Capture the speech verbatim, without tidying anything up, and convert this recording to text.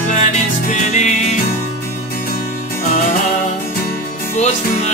Planet spinning, uh-huh. Force from the